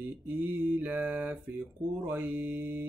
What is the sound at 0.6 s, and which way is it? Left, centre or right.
Mantra, right.